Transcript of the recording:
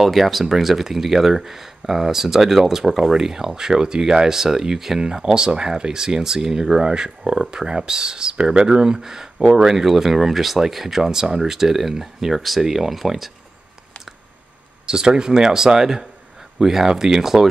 All gaps and brings everything together. Since I did all this work already, I'll share it with you guys so that you can also have a CNC in your garage or perhaps spare bedroom or right in your living room, just like John Saunders did in New York City at one point. So starting from the outside, we have the enclosure.